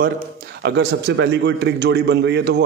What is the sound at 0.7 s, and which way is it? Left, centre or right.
A man's voice, right.